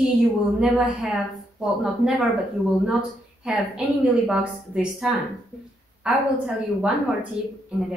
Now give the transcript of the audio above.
You will never have, well, not never, but you will not have any mealybugs this time. I will tell you one more tip in a